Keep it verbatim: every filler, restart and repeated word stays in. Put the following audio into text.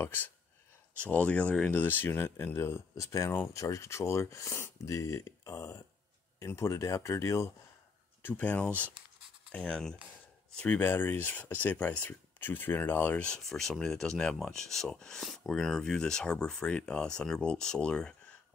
Bucks. So all together into this unit, into this panel, charge controller, the uh, input adapter deal, two panels, and three batteries. I'd say probably three, two, three hundred dollars for somebody that doesn't have much. So we're gonna review this Harbor Freight uh, Thunderbolt Solar.